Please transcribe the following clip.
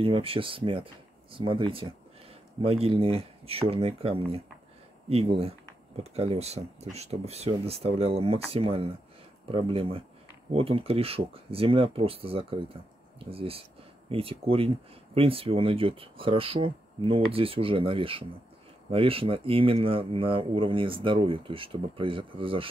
Вообще смят. Смотрите, могильные черные камни, иглы под колеса, то есть чтобы все доставляло максимально проблемы. Вот он корешок, земля просто закрыта. Здесь, видите, корень. В принципе, он идет хорошо, но вот здесь уже навешено. Навешено именно на уровне здоровья, то есть чтобы произошло.